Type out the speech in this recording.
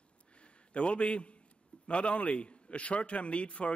There will be not only a short-term need for